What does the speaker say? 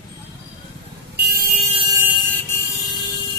(no speech)